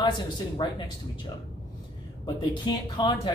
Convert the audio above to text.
Myosin are sitting right next to each other, but they can't contact.